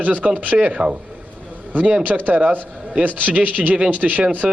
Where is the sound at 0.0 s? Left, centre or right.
Right.